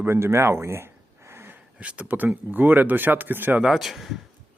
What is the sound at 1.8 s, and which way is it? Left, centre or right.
Speech, right.